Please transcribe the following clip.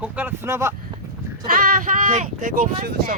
ここから砂場。ちょっとはい。 Take off shoes した。